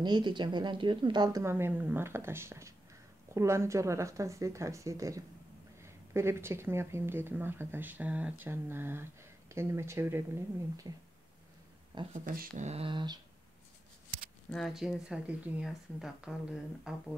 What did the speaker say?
Ne edeceğim falan diyordum. Daldıma memnunum arkadaşlar. Kullanıcı olarak da size tavsiye ederim. Böyle bir çekim yapayım dedim arkadaşlar. Canlar. Kendime çevirebilir miyim ki? Arkadaşlar. Naciye'nin Sade Dünyası'nda kalın. Abone.